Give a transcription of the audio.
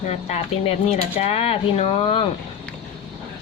หน้าตาเป็นแบบนี้ละจ้าพี่น้อง